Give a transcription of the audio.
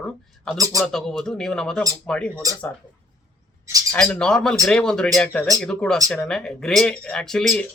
ಅದನ್ನು ಕೂಡ ತಗೋಬೋದು. ನೀವು ನಮ್ಮ ಹತ್ರ ಬುಕ್ ಮಾಡಿ ಹೋದ್ರೆ ಸಾಕು. And normal grey ಒಂದು ರೆಡಿ ಆಗ್ತಾ ಇದೆ. ಇದು ಕೂಡ ಅಷ್ಟೇನೆ. Grey actually.